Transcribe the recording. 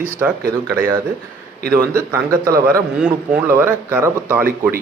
Stock எதுவும் கிடையாது. இது வந்து தங்கத்தில் வர 3 பவுனில் வர கரப்பு தாலி கொடி.